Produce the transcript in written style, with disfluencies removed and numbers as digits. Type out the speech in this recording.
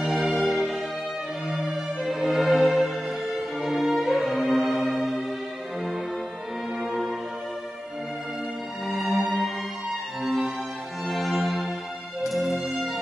(no speech)